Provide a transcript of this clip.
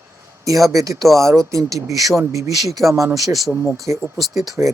ইহা ব্যতীত আরও তিনটি ভীষণ বিভীষিকা মানুষের সম্মুখে উপস্থিত হয়ে।